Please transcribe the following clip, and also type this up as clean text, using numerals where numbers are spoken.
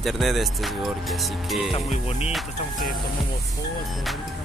Internet, este es Gorky, así que está muy bonito, estamos tomamos fotos.